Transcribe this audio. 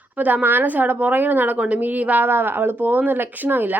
അപ്പോൾ ദാ മാനസ് അവിടെ പുറകെ നടക്കുന്നുണ്ട്. മിഴി വാ വാ വാ, അവൾ പോകുന്ന ലക്ഷണമില്ല.